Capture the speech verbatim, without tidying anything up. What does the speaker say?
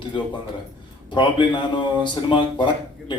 ಕೂತಿದ್ದೀವಪ್ಪ ಅಂದ್ರೆ ಪ್ರಾಬ್ಲಿ ನಾನು ಸಿನಿಮಾ ಬರಕ್.